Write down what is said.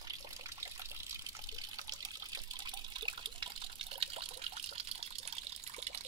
(no speech)